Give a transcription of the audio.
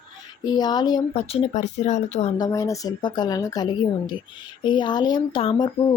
ఈ ఆలయం పచ్చని పరిసరాలతో అందమైన శిల్పకళలను కలిగి ఉంది. ఈ ఆలయం తామర పువ్వు.